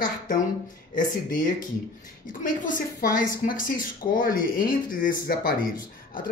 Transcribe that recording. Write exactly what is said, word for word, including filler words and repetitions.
Cartão S D aqui. E como é que você faz, como é que você escolhe entre esses aparelhos?